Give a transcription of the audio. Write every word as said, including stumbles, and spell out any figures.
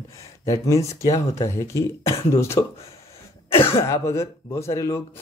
That means क्या होता है कि दोस्तों, आप अगर बहुत सारे लोग।